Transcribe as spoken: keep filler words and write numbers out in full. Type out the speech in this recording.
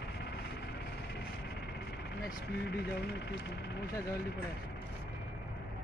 Speed ଯାଉନି ଏତେ, ମଉସା ଜଲ୍ଦି ପଳେଇ ଆସ।